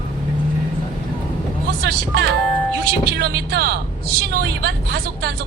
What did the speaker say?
헛설 식당 60km 신호위반 과속 단속.